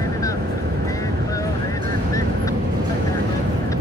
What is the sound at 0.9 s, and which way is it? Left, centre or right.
Vehicle, centre.